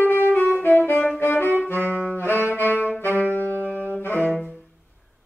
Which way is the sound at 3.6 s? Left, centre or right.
Left.